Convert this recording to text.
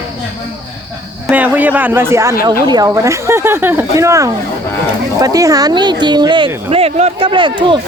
แม่ผู้ใหญ่บ้านว่าสิอันเอาผู้เดียวปะนะ พี่น้อง ปาฏิหาริย์มีจริงเลขรถกับเลขทูป